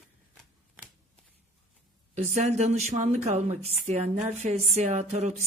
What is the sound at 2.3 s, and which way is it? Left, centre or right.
A woman's voice, right.